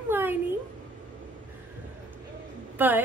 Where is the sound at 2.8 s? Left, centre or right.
Centre.